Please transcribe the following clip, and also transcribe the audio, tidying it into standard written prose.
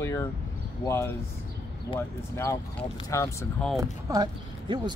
Was what is now called the Thompson Home, but it was